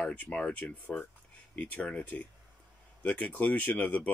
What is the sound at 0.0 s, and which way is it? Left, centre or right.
Speech, left.